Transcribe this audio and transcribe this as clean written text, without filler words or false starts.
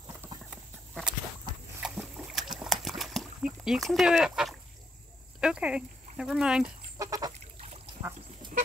You can do it. Okay, never mind.